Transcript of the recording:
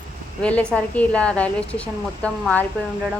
వెళ్ళేసరికి ఇలా railway station మొత్తం మారిపోయి ఉండడం.